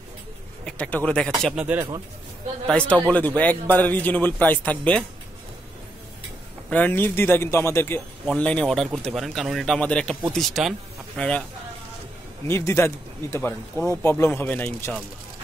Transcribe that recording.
একটা একটা করে দেখাচ্ছি আপনাদের। এখন প্রাইসটাও বলে দিব, একবারে রিজনেবল প্রাইস থাকবে। আপনারা নির্দ্বিধায় কিন্তু আমাদেরকে অনলাইনে অর্ডার করতে পারেন, কারণ এটা আমাদের একটা প্রতিষ্ঠান। আপনারা নির্দ্বিধায় নিতে পারেন, কোনো প্রবলেম হবে না ইনশাআল্লাহ।